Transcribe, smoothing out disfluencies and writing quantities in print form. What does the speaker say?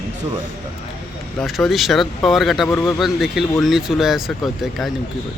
सुरू आहे आता. राष्ट्रवादी शरद पवार गटाबरोबर पण देखील बोलणी सुरू आहे असं कळतंय, काय नेमकी?